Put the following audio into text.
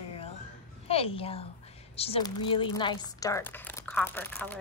Hello. She's a really nice dark copper color.